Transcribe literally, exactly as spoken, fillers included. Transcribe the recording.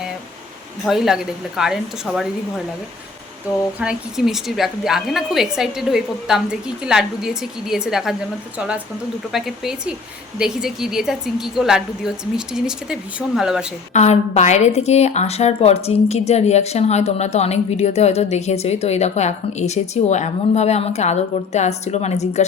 ভয়ই লাগে দেখলে, কারেন্ট তো সবারই ভয় লাগে। তো ওখানে কী কী মিষ্টির প্যাকেট, আগে না খুব এক্সাইটেড হয়ে পড়তাম যে কী কী লাড্ডু দিয়েছে কী দিয়েছে দেখার জন্য। তো চলো আজকে তো দুটো প্যাকেট পেয়েছি, দেখি যে কী দিয়েছে। আর চিঙ্কিকেও লাড্ডু দিয়েছে, মিষ্টি জিনিস খেতে ভীষণ ভালোবাসে। আর বাইরে থেকে আসার পর চিঙ্কির যা রিয়াকশান হয় তোমরা তো অনেক ভিডিওতে হয়তো দেখেছোই। তো এই দেখো এখন এসেছি, ও এমনভাবে আমাকে আদর করতে আসছিলো, মানে জিজ্ঞাসা।